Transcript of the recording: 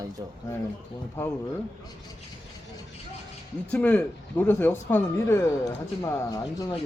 아니죠. 네, 오늘 파울. 이 틈을 노려서 역습하는 미르. 하지만 안전하게.